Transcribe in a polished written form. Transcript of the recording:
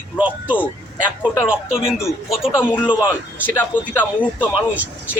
রক্ত, এক ফোঁটা রক্তবিন্দু কতটা মূল্যবান সেটা প্রতিটা মুহূর্ত মানুষ।